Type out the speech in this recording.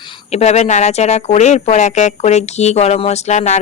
এভাবে নাড়াচাড়া করে এরপর এক এক করে ঘি, গরম মশলা,